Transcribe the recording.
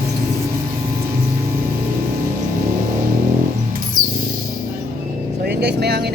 So yun guys, may hangin.